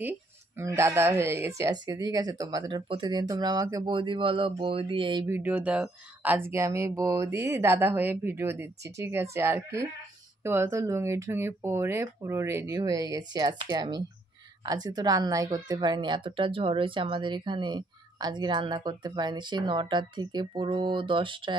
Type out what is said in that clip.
দাদা হয়ে গেছি আজকে, ঠিক আছে। তোমাদের প্রতিদিন তোমরা আমাকে বৌদি বলো, বৌদি এই ভিডিও দাও, আজকে আমি বৌদি দাদা হয়ে ভিডিও দিচ্ছি, ঠিক আছে। আর কি বলতো, লুঙ্গি ঠুঙ্গি পরে পুরো রেডি হয়ে গেছি আজকে আমি। আজকে তো রান্নাই করতে পারিনি, এতটা ঝড় হয়েছে আমাদের এখানে, আজকে রান্না করতে পারিনি। সেই 9টার থেকে পুরো 10টা।